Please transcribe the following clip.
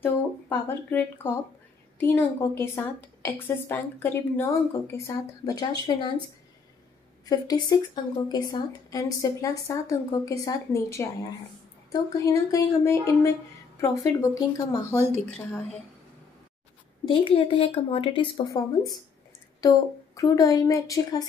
तो power grid corp 3 अंकों के साथ, एक्सिस बैंक करीब 9 अंकों के साथ, बजाज फाइनेंस 56 अंकों के साथ एंड सिप्ला 7 अंकों के साथ नीचे आया है। तो कहीं ना कहीं हमें इनमें प्रॉफिट बुकिंग का माहौल दिख रहा है। देख लेते हैं कमोडिटीज़ परफॉर्मेंस। तो क्रूड ऑयल में अच्छी खासी